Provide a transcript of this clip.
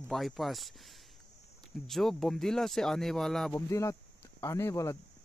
Bypass जो बोमदिला से आने वाला, बोमदिला आने वाला।